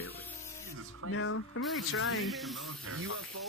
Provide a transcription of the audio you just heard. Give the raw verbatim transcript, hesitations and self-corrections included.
Jesus Christ. No, I'm really trying.